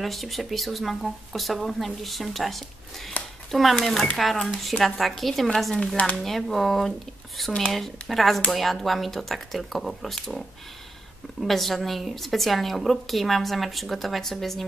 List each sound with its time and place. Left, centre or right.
0.0 s speech: centre
11.4 s speech: centre